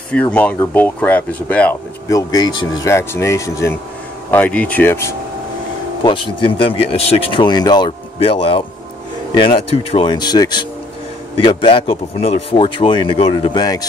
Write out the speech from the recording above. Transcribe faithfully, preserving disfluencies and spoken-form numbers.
Fearmonger bullcrap is about. It's Bill Gates and his vaccinations and I D chips. Plus them, them getting a six trillion dollar bailout. Yeah, not two trillion, six. They got backup of another four trillion to go to the banks.